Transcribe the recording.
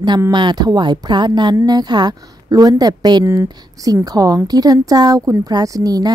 นำมาถวายพระนั้นนะคะล้วนแต่เป็นสิ่งของที่ท่านเจ้าคุณพระสินีนา